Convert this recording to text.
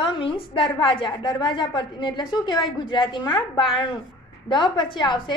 Means દરવાજા. દરવાજા પરથી એટલે શું કહેવાય ગુજરાતીમાં? બારણું. દ પછી આવશે.